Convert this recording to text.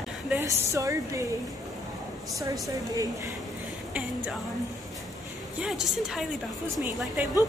They're so big, so, so big. And yeah, it just entirely baffles me. Like, they look